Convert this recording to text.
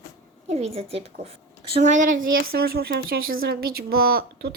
Nie widzę typków. Proszę, moi drodzy, jestem już musiałem cięcie zrobić, bo tutaj.